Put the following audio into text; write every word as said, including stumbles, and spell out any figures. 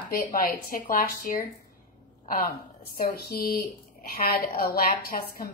Bit by a tick last year. Um, so he had a lab test come